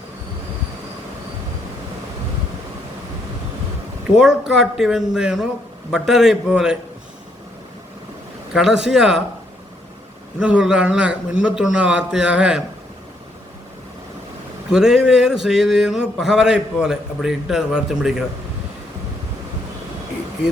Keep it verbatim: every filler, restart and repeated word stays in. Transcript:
தோள் காட்டி வந்தேனோ பட்டரை போல. கடைசியாக என்ன சொல்கிறான்னா எண்பத்தொன்னா வார்த்தையாக துறைவேறு செய்தேனோ பகவரை போல அப்படின்ட்டு அந்த வார்த்தை முடிக்கிறார்.